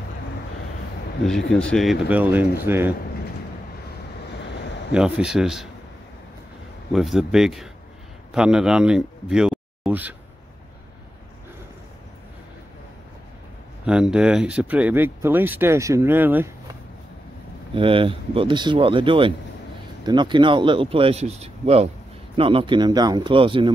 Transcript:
As you can see, the buildings there, the offices with the big panoramic views. And it's a pretty big police station, really. But this is what they're doing. They're knocking out little places. Well, not knocking them down, closing them.